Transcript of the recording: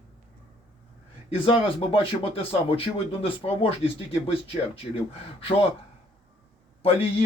І зараз ми бачимо те саме, очевидно, неспроможність, тільки без Черчиллів, що палії.